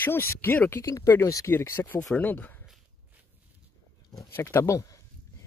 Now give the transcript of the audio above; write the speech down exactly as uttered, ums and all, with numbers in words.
Achei um isqueiro aqui. Quem que perdeu um isqueiro aqui? Será que foi o Fernando? Será que tá bom?